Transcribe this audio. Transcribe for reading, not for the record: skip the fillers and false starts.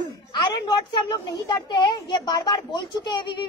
Iron rod से हम लोग नहीं डरते हैं, ये बार बार बोल चुके हैं।